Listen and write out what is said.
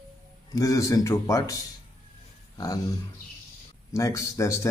This is in two parts, and next the